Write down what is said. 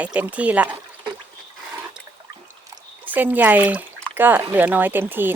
เต็มที่ละ เส้นใยก็เหลือน้อยเต็มที